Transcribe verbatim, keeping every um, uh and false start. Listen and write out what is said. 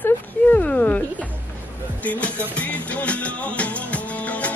So cute.